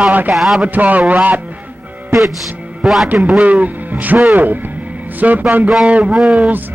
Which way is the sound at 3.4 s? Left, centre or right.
Right.